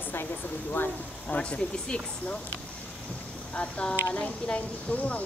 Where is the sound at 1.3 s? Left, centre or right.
Left.